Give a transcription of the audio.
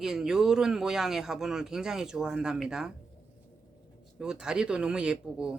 요런 모양의 화분을 굉장히 좋아한답니다. 요 다리도 너무 예쁘고.